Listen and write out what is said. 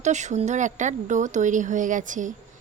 তো সুন্দর একটা ডো তৈরি হয়ে গেছে।